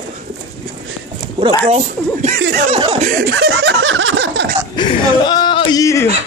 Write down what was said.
What up, bro? Oh, yeah.